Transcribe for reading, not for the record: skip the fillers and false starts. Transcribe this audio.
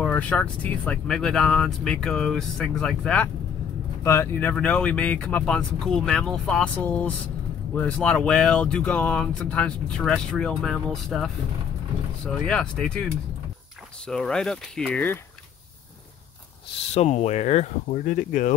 Shark's teeth like megalodons, makos, things like that. But you never know, we may come up on some cool mammal fossils. There's a lot of whale, dugong, sometimes some terrestrial mammal stuff. So yeah, stay tuned. So right up here, somewhere, where did it go?